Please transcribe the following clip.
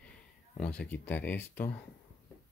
Vamos a quitar esto.